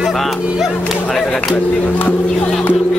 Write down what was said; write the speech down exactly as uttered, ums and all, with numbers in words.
さあ、パレードが始まりました。